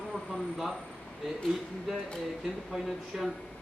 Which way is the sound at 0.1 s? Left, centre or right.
Centre.